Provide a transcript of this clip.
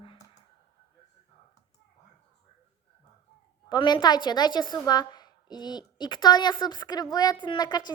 Pamiętajcie, dajcie suba i kto nie subskrybuje, ten na kacie.